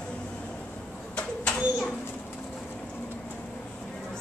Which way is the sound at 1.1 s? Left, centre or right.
Centre.